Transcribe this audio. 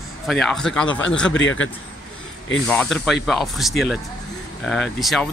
Van die agterkant af ingebreek het en waterpype afgesteel het. Dieselfde.